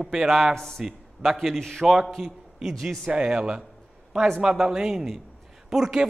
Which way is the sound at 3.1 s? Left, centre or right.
Centre.